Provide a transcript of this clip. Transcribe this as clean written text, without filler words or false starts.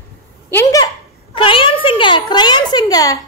எங்க கிரையான்ஸ்? எங்க கிரையான்ஸ்? எங்க?